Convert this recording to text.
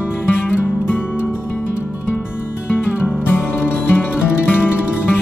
(no speech)